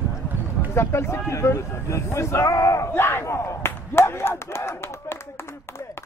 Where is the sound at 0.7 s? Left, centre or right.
Left.